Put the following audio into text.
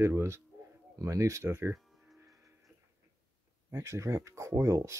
Did was my new stuff here. I actually wrapped coils.